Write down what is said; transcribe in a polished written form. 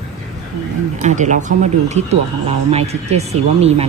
เดี๋ยวเราเข้ามาดูที่ตั๋วของเรา My Ticket สิว่ามีมา